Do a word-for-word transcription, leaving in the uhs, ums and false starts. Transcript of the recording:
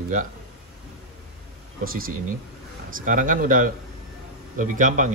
Juga posisi ini. Nah, sekarang kan udah lebih gampang.